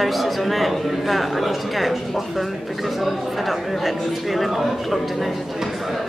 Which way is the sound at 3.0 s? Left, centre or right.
Centre.